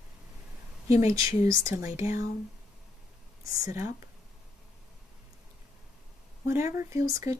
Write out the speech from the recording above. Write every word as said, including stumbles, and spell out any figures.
You may choose to lay down, sit up, whatever feels good.